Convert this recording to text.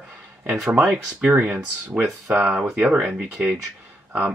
And from my experience with the other NVCage,